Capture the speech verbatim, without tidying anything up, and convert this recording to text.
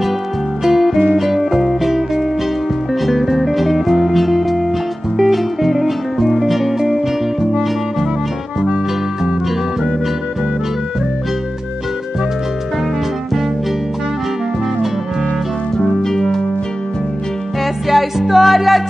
Essa é a história.